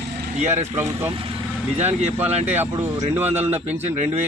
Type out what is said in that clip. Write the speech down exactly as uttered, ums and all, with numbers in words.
TRS ప్రభుత్వం. నిజానికి చెప్పాలంటే అప్పుడు రెండు వందలు ఉన్న పెన్షన్ రెండు వేలు.